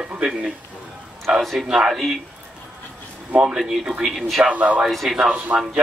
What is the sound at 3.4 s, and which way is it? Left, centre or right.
A man's voice, centre.